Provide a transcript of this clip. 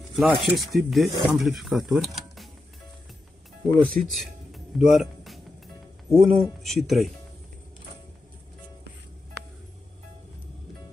La acest tip de amplificator folosiți doar 1 și 3.